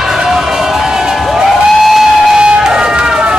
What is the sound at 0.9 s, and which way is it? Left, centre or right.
Crowd, centre.